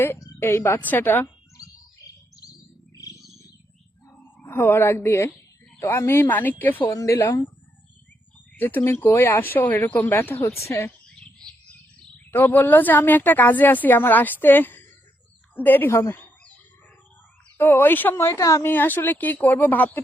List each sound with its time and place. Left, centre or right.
0.3 s a woman's voice: left
2.0 s bird: left
3.2 s bird: centre
4.4 s speech: left
6.9 s speech: left
8.5 s speech: left
11.0 s bird: centre
12.3 s speech: left
16.1 s bird: left
17.6 s speech: left
18.3 s speech: left
18.6 s speech: left